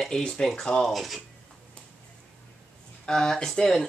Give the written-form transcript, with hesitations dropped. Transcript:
He's been called. Is there an